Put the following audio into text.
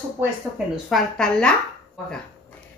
Supuesto que nos falta la acá.